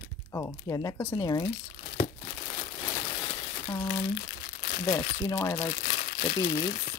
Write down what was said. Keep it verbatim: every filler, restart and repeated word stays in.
Oh, yeah, necklace and earrings. Um, this, you know I like the beads.